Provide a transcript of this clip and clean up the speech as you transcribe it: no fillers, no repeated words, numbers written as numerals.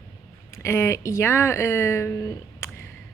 I ja.